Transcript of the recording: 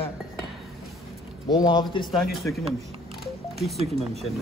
Bu mavi daha önce hiç sökülmemiş. Hiç sökülmemiş hem de.